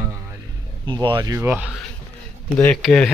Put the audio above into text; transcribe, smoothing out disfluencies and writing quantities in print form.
वाह जी वाह, देख के।